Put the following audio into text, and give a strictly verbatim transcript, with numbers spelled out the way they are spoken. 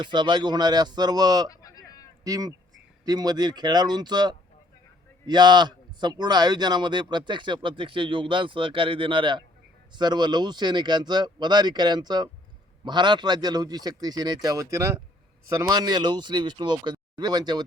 सहभागी होणाऱ्या सर्व टीम टीममधील खेळाडूंचं, या संपूर्ण आयोजनामध्ये प्रत्यक्ष प्रत्यक्ष योगदान सहकार्य देणाऱ्या सर्व लहू सैनिकांचं, पदाधिकाऱ्यांचं महाराष्ट्र राज्य लहुजी शक्ती सेनेच्या वतीनं, सन्माननीय लहुश्री विष्णुभाऊ कसबे यांच्या.